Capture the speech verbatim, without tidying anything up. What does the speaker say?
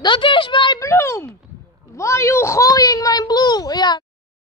Dat is mijn bloem! Why you gooiing mijn bloem? Ja.